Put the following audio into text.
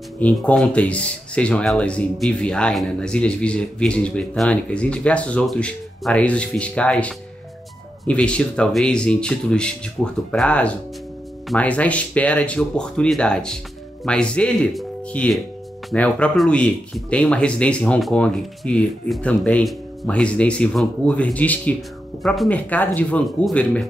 Em contas, sejam elas em BVI, né, nas Ilhas Virgens Britânicas, em diversos outros paraísos fiscais, investido talvez em títulos de curto prazo, mas à espera de oportunidades. Mas ele que, né, o próprio Louis, que tem uma residência em Hong Kong e também uma residência em Vancouver, diz que o próprio mercado de Vancouver,